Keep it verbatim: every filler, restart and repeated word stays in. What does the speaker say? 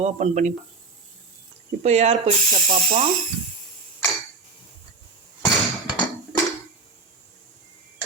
Open பண்ணி இப்போ ஏர் போயிடுச்சா பார்ப்போம்.